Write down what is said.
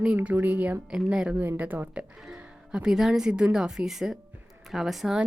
Include ചെയ്യാം എന്നായിരുന്നു എന്റെ തോട്ട്. അപ്പോൾ ഇതാണ് സിദ്ധുവിന്റെ ഓഫീസ്. അവസാനം.